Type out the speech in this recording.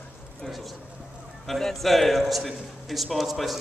Where's Austin? And there, Austin, Inspired Spaces.